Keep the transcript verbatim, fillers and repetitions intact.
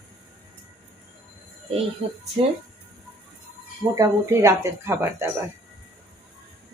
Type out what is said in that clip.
এই হচ্ছে মোটামুটি রাতের খাবার দাবার।